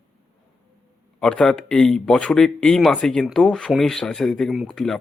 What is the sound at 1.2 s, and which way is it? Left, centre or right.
Speech, centre.